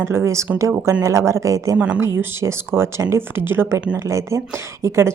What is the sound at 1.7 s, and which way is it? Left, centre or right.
Speech, centre.